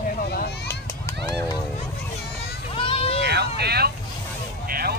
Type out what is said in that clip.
Ồ.